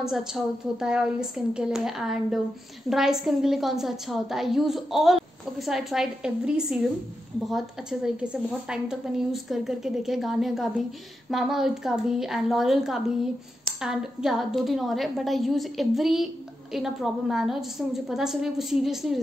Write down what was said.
सा अच्छा होता है ऑयली स्किन के लिए and dry skin के लिए कौन सा अच्छा होता है। Use all. Okay, so I tried every serum बहुत अच्छे तरीके से, बहुत टाइम तक मैंने यूज़ कर करके देखे, गार्नियर का भी, मामा अर्थ का भी एंड लॉरियल का भी एंड या दो तीन और है, but I use every in a proper manner जिससे मुझे पता चले वो सीरियसली।